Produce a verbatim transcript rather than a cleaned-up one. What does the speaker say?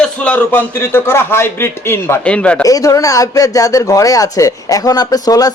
Solar রূপান্তরিত করা hybrid inverter. Inverter. এই ধরনের আইপিএস যাদের ঘরে আছে, এখন আপনি সোলার।